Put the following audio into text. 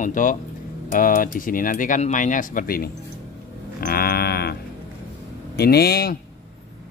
Untuk di sini nanti kan mainnya seperti ini. Nah, ini.